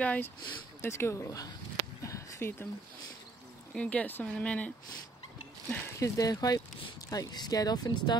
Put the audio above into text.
Guys, let's go feed them. I'm gonna get some in a minute because they're quite like scared off and stuff.